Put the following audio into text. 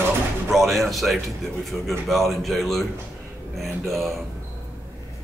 We brought in a safety that we feel good about in J. Lou, and.